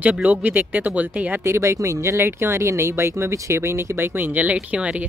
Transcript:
जब लोग भी देखते हैं तो बोलते हैं यार तेरी बाइक में इंजन लाइट क्यों आ रही है, नई बाइक में भी 6 महीने की बाइक में इंजन लाइट क्यों आ रही है।